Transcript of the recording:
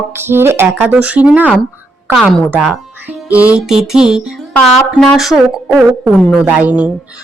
পক্ষের একাদশীর নাম কামদা। এই তিথি পাপনাশক ও পুণ্যদায়িনী।